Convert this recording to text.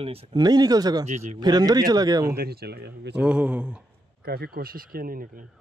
नहीं निकल सका? जी, फिर अंदर ही चला गया वो? अंदर ही चला गया। ओहो, काफी कोशिश किया, नहीं निकला।